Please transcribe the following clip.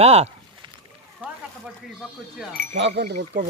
తోకంట పట్టుకో.